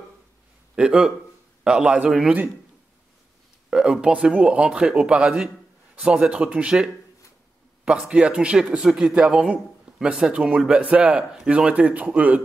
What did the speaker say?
Et eux, Allah Azza wa nous dit, pensez-vous rentrer au paradis sans être touché par ce qui a touché ceux qui étaient avant vous? Ils ont été